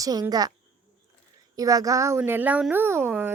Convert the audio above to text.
ಶೇಂಗಾ. ಇವಾಗ ಅವನ್ನೆಲ್ಲವನ್ನು.